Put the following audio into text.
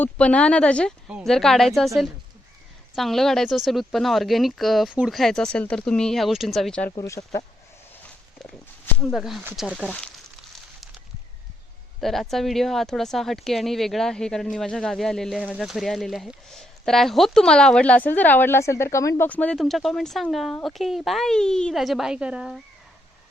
उत्पन्न आहे ना दाजे, जर काढायचं असेल, चांगलं काढायचं असेल उत्पन्न, ऑर्गॅनिक फूड खायचं असेल तर तुम्ही ह्या गोष्टींचा विचार करू शकता. तर बघा, विचार करा. तर आजचा व्हिडिओ हा थोडासा हटके आणि वेगळा आहे, कारण मी माझ्या गावी आलेले आहे, माझ्या घरी आलेले आहे. तर I hope तुम्हाला आवडला असेल. जर आवडला असेल तर कमेंट बॉक्समध्ये तुमच्या कमेंट सांगा. Okay, bye. दाजे, बाय करा.